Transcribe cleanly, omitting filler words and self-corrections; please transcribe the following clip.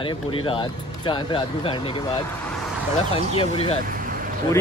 अरे पूरी रात चांद रात गुजारने के बाद बड़ा फन किया पूरी रात। पूरी।